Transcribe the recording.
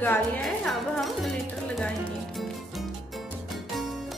लगा लिया है, अब हम ग्लिटर लगाएंगे।